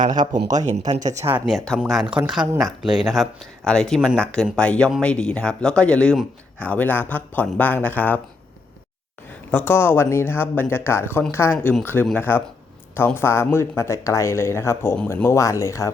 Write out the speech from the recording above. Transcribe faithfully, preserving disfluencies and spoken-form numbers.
นะครับผมก็เห็นท่านชัชชาติเนี่ยทำงานค่อนข้างหนักเลยนะครับ อะไรที่มันหนักเกินไปย่อมไม่ดีนะครับ แล้วก็อย่าลืมหาเวลาพักผ่อนบ้างนะครับ แล้วก็วันนี้นะครับบรรยากาศค่อนข้างอึมครึมนะครับ ท้องฟ้ามืดมาแต่ไกลเลยนะครับ ผมเหมือนเมื่อวานเลยครับ